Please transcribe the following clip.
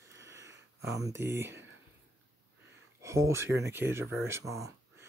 The holes here in the cage are very small.